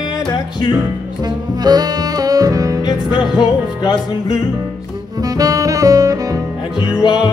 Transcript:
Accused. It's the Hofgassen Blues, and you are.